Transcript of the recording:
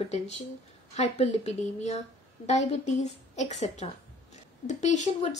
Hypertension, hyperlipidemia, diabetes, etc. The patient would